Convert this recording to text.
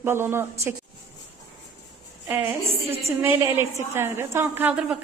Balonu çek. Evet, sürtünmeyle elektriklendiriyor. Tamam, kaldır bakalım.